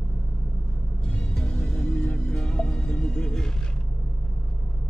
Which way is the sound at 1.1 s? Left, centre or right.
Centre.